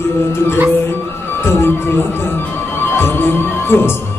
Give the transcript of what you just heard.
Dewa Jugewai, kami pulangkan tangan kuasa.